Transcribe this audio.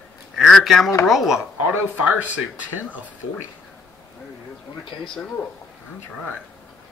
Aric Almirola, auto fire suit, 10 of 40. There he is. One a case Almirola. That's right.